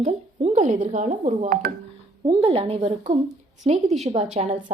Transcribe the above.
உங்கள் எதிர்காலம் உருவாகும். உங்கள் அனைவருக்கும் சிநேகிதி சுபா சேனல்.